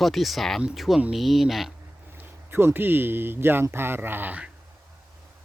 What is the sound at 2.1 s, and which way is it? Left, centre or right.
Speech, right.